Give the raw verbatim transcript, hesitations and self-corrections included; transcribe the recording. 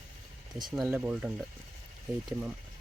അത്യാവശ്യം നല്ല ബോൾട്ടുണ്ട്, eight M M.